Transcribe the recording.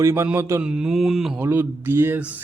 পরিমাণ মতো নুন হলুদ দিয়ে।